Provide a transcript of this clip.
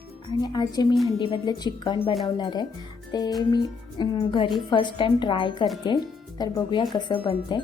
आणि आज जे मी हंडीमधलं चिकन बनवणार आहे ते मी घरी first time try करते, तर बघूया कसं बनते.